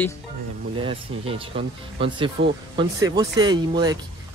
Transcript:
É, mulher é assim, gente, quando você for... Você aí, moleque.